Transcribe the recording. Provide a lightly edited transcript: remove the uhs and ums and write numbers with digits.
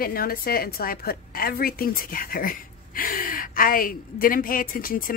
Didn't notice it until I put everything together. I didn't pay attention to